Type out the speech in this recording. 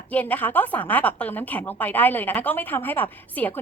เย็นนะคะ ก็สามารถแบบเติมน้ำแข็งลงไปได้เลยนะก็ไม่ทำให้แบบเสียคุณ